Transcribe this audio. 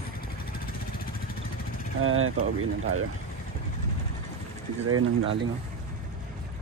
Ay, pauwi na tayo. Dito tayo nang galing, oh.